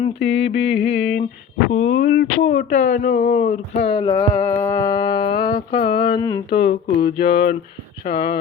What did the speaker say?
ক্লান্তিবিহীন ফুল ফোটানোর খেলা, কান্ত কুজন।